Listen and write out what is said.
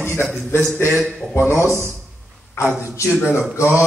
That is vested upon us as the children of God.